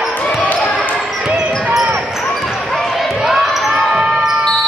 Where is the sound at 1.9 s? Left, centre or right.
Centre.